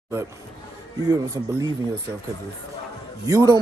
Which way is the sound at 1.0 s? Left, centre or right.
Centre.